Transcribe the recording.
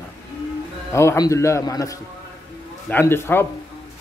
اهو الحمد لله مع نفسي، لا عندي أصحاب.